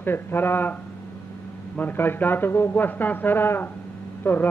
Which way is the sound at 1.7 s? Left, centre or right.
Left.